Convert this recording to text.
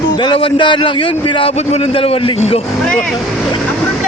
200 lang yun, binabot mo ng 2 linggo. Pre, ang problema.